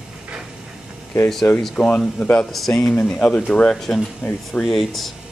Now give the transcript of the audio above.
Okay, so he's gone about the same in the other direction, maybe 3/8.